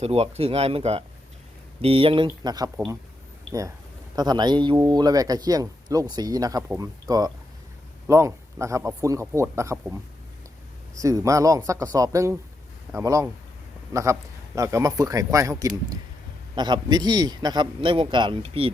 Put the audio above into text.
สะดวกซื้อง่ายมันก็ ดีอย่างหนึงนะครับผมเนี่ยถ้าท่านไหนอยู่ละแวกใกล้เคียงโรงสีนะครับผมก็ ลองนะครับเอาฝุ่นข้าวโพดนะครับผม ซื้อมาลองสักกระสอบหนึงเอามาลอง นะครับแล้วก็มาฝึกให้ควายเขากิน นะครับ วิธีนะครับในวงการพี่